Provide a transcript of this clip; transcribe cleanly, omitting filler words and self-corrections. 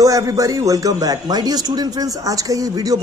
Hello everybody, welcome back my dear student friends. आज का ये वीडियो।